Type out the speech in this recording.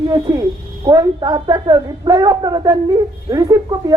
দিয়েছি, কই তার তো একটা রিপ্লাইও আপনারা দেননি, রিসিভ কপি।